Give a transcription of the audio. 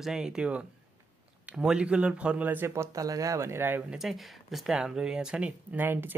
चाहिँ त्यो molecular formula चाहिँ पत्ता लगा भनेर आयो भने चाहिँ, जस्तै हाम्रो यहाँ छ नि 90 चाहिँ।